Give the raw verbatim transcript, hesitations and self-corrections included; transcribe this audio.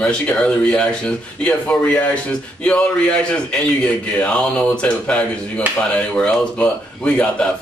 Merch, you get early reactions, you get full reactions, you get all the reactions, and you get gear. I don't know what type of packages you're gonna find anywhere else, but we got that.